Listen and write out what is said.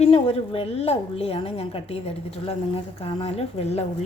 പിന്നെ ഒരു വെള്ള ഉള്ളിയാണ് ഞാൻ കട്ട് ചെയ്തെടുത്തിട്ടുള്ളത്. നിങ്ങൾക്ക് കാണാമല്ലോ, വെള്ള ഉള്ളി.